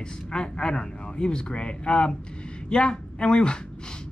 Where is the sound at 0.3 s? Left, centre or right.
Centre.